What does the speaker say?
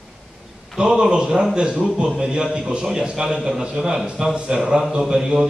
Todos los grandes grupos mediáticos hoy a escala internacional están cerrando periódicos.